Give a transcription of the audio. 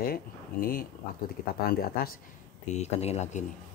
Ini waktu kita pasang di atas dikencengin lagi nih.